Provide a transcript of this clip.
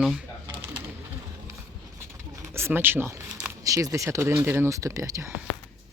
Смачно. 61,95.